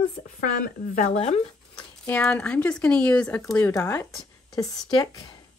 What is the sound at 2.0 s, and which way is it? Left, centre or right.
Speech, centre.